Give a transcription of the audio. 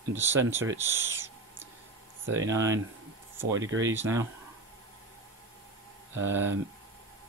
In the centre it's 39, 40 degrees now.